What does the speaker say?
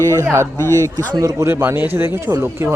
হাত দিয়ে কি সুন্দর করে বানিয়েছে দেখেছো লক্ষ্মী।